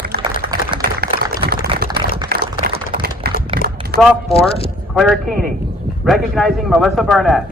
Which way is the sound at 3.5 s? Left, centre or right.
Right.